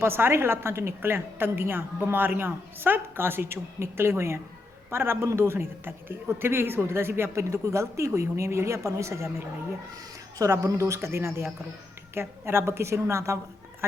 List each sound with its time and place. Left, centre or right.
0.0 s a woman's voice: right
9.9 s a sound: right
10.7 s a woman's voice: right